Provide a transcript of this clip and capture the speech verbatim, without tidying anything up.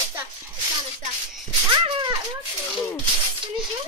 Está, está, no está. Ah, no, no.